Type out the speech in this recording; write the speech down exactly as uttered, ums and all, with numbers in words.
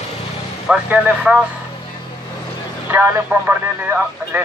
Parce que les France qui allaient bombarder les, les.